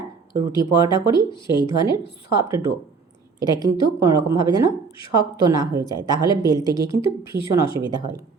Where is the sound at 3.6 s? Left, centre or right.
Centre.